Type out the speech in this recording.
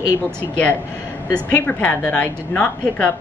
Able to get this paper pad that I did not pick up.